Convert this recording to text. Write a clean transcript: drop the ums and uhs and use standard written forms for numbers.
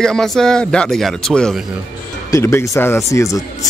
They got my size? Doubt they got a 12 in here. I think the biggest size I see is a